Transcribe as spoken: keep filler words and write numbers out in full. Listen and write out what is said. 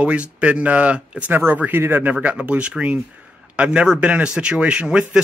Always been, uh, it's never overheated. I've never gotten a blue screen. I've never been in a situation with this.